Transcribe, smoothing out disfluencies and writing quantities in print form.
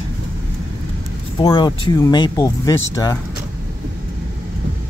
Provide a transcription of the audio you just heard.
402 Maple Vista.